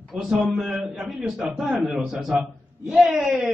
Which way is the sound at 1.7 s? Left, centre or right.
Centre.